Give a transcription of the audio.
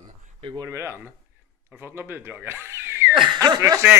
Hur går det med den? Har du fått några bidrag? Alltså.